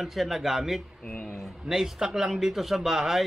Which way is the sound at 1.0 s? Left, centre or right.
Centre.